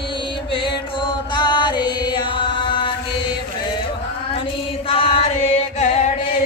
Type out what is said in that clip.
बेटो तारे आगे भवानी तारे गड़े।